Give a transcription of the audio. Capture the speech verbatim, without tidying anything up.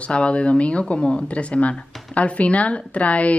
Sábado y domingo como entre semanas. Al final trae